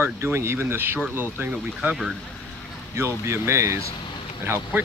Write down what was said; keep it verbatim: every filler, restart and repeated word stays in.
Doing even this short little thing that we covered, you'll be amazed at how quick.